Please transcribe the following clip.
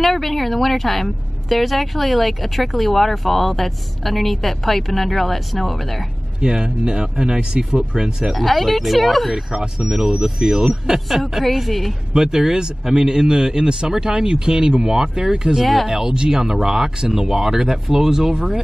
Never been here in the wintertime. There's actually like a trickly waterfall that's underneath that pipe and under all that snow over there. Yeah, no, and I see footprints that look like they walk right across the middle of the field. It's so crazy. But there is, I mean, in the summertime, you can't even walk there because of the algae on the rocks and the water that flows over it.